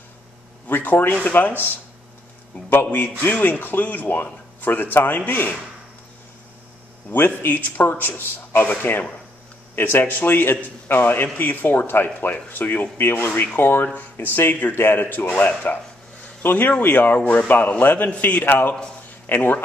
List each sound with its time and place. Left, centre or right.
0.7 s a sound: left
1.2 s a man's voice: left
2.7 s a man's voice: left
7.1 s a man's voice: left
14.5 s a man's voice: left